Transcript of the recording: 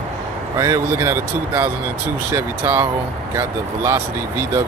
Right here, we're looking at a 2002 Chevy Tahoe. Got the Velocity VW.